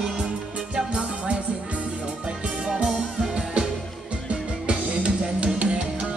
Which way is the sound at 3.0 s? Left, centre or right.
Right.